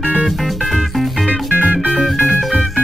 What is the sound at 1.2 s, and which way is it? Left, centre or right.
Music, right.